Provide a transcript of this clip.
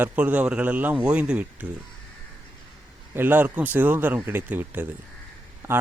தற்பொழுது அவர்களெல்லாம் ஓய்ந்து விட்டு எல்லாருக்கும் சுதந்திரம் கிடைத்து விட்டது.